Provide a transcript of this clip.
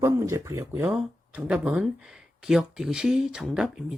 번 문제 풀이였고요. 정답은 기역 디귿이 정답입니다.